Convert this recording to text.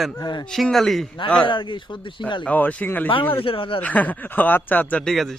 হ্যাঁ। সিঙ্গালি। আর কি সর্দি সিঙ্গালি। ও সিঙ্গালি, বাংলাদেশের ভাষা আর কি। ও আচ্ছা আচ্ছা, ঠিক আছে।